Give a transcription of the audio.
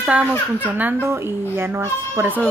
Estábamos funcionando y ya no, por eso.